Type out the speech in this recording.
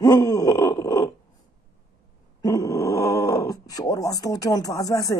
Sorvasztó csontváz veszély!